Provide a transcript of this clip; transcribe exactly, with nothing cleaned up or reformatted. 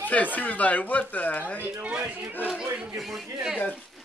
Pissed. He was like, what the heck? You know what? You good boy, you get more gifts.